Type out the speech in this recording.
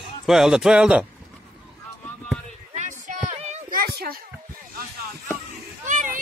Tvoja, jel da? Tvoja, jel da? Naša. Naša.